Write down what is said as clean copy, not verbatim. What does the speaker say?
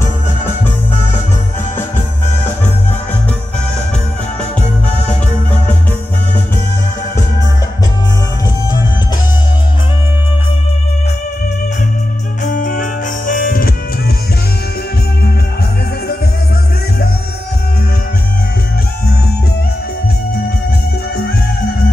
A ver que se escuchen esos gritos.